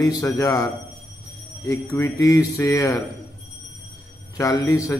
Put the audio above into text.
40,000 equity share, 40।